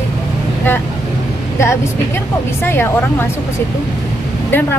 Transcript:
Nggak habis pikir kok bisa ya orang masuk ke situ dan.